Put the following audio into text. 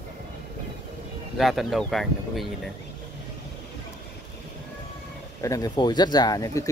Ra tận đầu cành này, quý vị nhìn này. Đây là cái phôi rất già, những cái.